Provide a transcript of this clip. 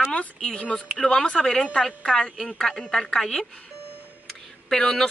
Y dijimos, lo vamos a ver en tal calle, pero no.